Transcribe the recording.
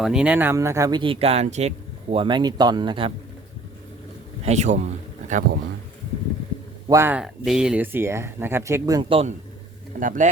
วันนี้แนะนำนะครับวิธีการเช็คหัวแมกนีตรอนนะครับ ให้ชมนะครับผม ว่าดีหรือเสียนะครับ เช็คเบื้องต้น อันดับแรก